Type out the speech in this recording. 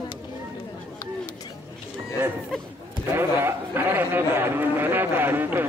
Naye nga.